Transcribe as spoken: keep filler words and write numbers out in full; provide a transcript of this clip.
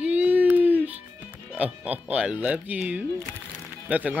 Yes. Oh, I love you. Nothing.